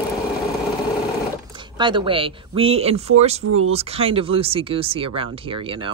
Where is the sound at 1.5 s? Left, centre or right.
Centre.